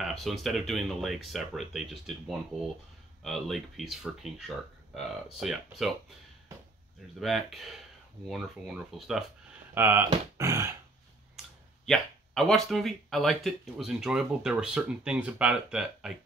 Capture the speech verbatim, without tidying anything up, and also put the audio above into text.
So instead of doing the legs separate, they just did one whole uh, leg piece for King Shark. Uh, so yeah, so there's the back. Wonderful, wonderful stuff. Uh, yeah, I watched the movie. I liked it. It was enjoyable. There were certain things about it that I